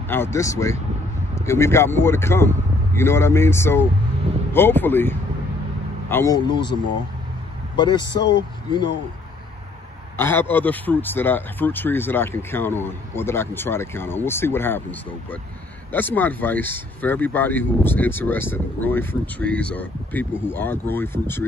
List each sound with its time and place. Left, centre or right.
0.1 s a man's voice: centre
10.1 s speech: centre